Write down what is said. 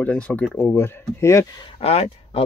Charging socket over here, and